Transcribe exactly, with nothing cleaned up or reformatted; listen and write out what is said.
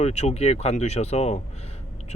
조기에 관두셔서.